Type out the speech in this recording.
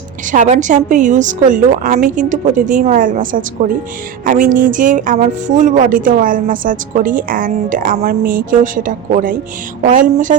সাবান shampoo use করলেও আমি কিন্তু প্রতিদিন অয়েল ম্যাসাজ করি। আমি নিজে আমার ফুল বডিতে অয়েল ম্যাসাজ করি অ্যান্ড আমার মেয়েকেও সেটা করাই। Oil massage.